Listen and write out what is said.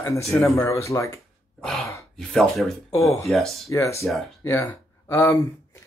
In the cinema, it was like, you felt everything. Oh, yes. Yes. Yeah. Yeah.